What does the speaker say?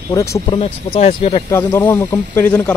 और एक super max 50 HP tractor, आज दोनों में कंपेरिजन।